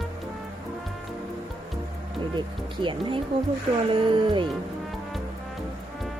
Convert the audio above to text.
เด็กๆเขียนให้ครบทุกตัวเลย